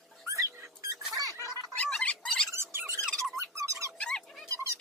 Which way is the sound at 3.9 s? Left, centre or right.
Centre.